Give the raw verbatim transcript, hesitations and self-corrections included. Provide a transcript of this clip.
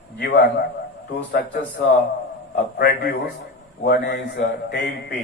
Given two structures are, are produced. One is uh, tail pin.